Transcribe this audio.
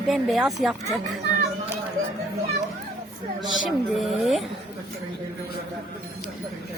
Bembeyaz yaptık. Şimdi.